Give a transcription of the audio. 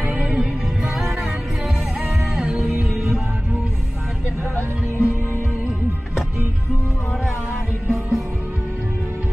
Nyetir dulu aja.